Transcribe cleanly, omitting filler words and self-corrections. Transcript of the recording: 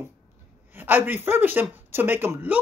I refurbished them to make them look.